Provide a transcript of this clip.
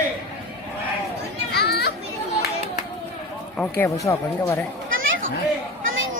อ๋อ แกบ่ชอบกันก็ว่าได้ ทำไม